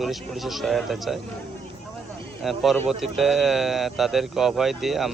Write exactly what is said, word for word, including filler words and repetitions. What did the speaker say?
Tourist পুলিশের সহায়তা চায়। পরবর্তীতে তাদেরকে অভয় দিয়ে।